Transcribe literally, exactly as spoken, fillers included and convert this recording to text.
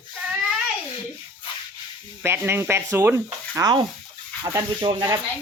ใช่ แปดหนึ่งแปดศูนย์เอาเอาท่านผู้ชมนะครับ ไหน